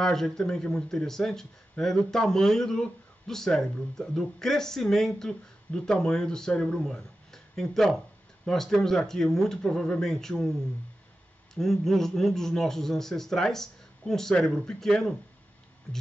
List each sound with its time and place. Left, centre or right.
0.0 s speech: centre
6.8 s a sound: centre
8.5 s speech: centre
15.9 s speech: left